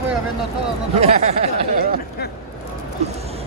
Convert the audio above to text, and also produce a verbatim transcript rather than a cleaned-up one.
Voy a viendo todo, no.